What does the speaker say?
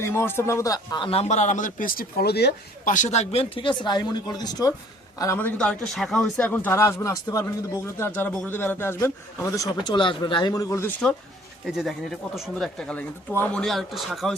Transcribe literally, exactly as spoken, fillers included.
Imo WhatsApp number number আর আমাদের পেজটি follow দিয়ে পাশে থাকবেন, ঠিক আছে? Rahimoni cloth store. আর আমাদের কিন্তু আরেকটা শাখা হয়েছে এখন, যারা আসবেন আসতে পারবেন কিন্তু বগুড়াতে, আর যারা বগুড়াতে বেড়াতে আসবেন আমাদের শপে চলে আসবেন, রাহিমণি ক্লথ স্টোর। এই যে দেখেন, এটা কত সুন্দর একটা কালার কিন্তু তোয়ামণি আরেকটা শাখা হয়েছে।